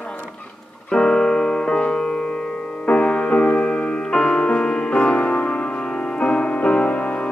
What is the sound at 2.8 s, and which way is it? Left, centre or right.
Music, left.